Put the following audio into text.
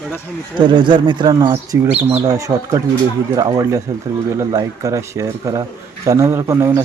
तर जर मित्रांनो, आजची व्हिडिओ तुम्हाला शॉर्टकट व्हिडिओ ही जर आवडली असेल तर व्हिडिओला लाईक करा, शेअर करा. चॅनलवर कोण नवीन.